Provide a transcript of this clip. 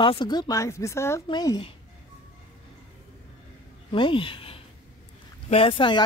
Lots of good mics besides me. Me. Last time y'all.